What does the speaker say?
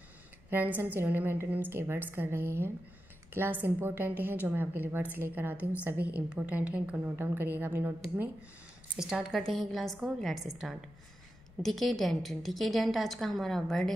Friends, हम synonym antonyms के words कर रहे हैं। क्लास इंपॉर्टेंट है, जो मैं आपके लिए वर्ड्स लेकर आती हूँ सभी इंपॉर्टेंट हैं, इनको नोट डाउन करिएगा अपनी नोटबुक में। स्टार्ट करते हैं क्लास को, let's start. Decadent, decadent आज का हमारा वर्ड।